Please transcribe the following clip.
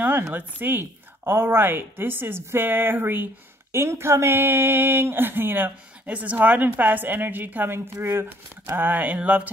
On, let's see. All right, this is very incoming. You know, this is hard and fast energy coming through in love.